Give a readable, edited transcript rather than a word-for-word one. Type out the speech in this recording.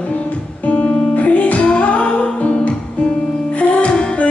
Breathe out.